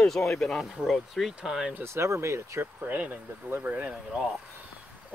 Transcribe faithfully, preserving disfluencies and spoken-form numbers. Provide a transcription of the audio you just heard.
It's only been on the road three times. It's never made a trip for anything to deliver anything at all.